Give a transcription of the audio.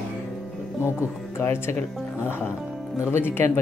നോക്കൂ കാഴ്ചകൾ, ആഹാ, നിർവചിക്കാൻ.